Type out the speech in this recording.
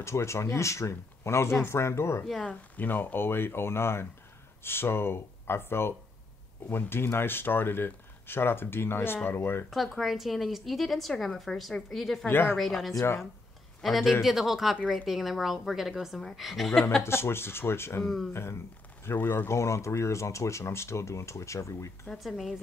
Twitch on Ustream when I was doing Frandora. Yeah. You know, 08, 09. So I felt when D Nice started it, shout out to D Nice, by the way. Club Quarantine. Then you did Instagram at first, or you did Frandora Radio on Instagram. And then they did the whole copyright thing, and then we're gonna go somewhere. We're gonna make the switch to Twitch, and here we are going on 3 years on Twitch, and I'm still doing Twitch every week. That's amazing.